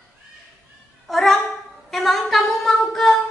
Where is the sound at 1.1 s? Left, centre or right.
Centre.